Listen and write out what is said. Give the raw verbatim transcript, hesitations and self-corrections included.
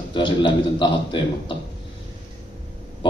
Silleen, miten tahottiin, mutta.